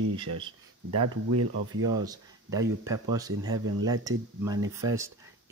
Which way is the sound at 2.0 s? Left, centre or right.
Centre.